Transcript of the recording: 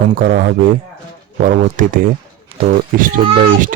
করা হবে পরবর্তীতে। তো স্টেপ বাই step.